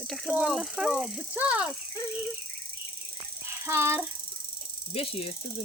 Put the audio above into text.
এটাকে বলা হয়। বুঝছস? আর বেশি হয়েছে।